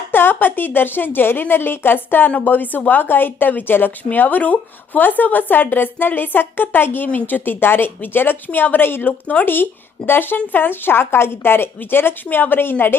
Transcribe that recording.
ಅತ್ತ ಪತಿ ದರ್ಶನ್ ಜೈಲಿನಲ್ಲಿ ಕಷ್ಟ ಅನುಭವಿಸುವಾಗ ಇತ್ತ ವಿಜಯಲಕ್ಷ್ಮಿ ಅವರು ಹೊಸ ಹೊಸ ಡ್ರೆಸ್ನಲ್ಲಿ ಸಖತ್ತಾಗಿ ಮಿಂಚುತ್ತಿದ್ದಾರೆ. ವಿಜಯಲಕ್ಷ್ಮಿ ಅವರ ಈ ಲುಕ್ ನೋಡಿ ದರ್ಶನ್ ಫ್ಯಾನ್ಸ್ ಶಾಕ್ ಆಗಿದ್ದಾರೆ. ವಿಜಯಲಕ್ಷ್ಮಿ ಅವರ ಈ ನಡೆ.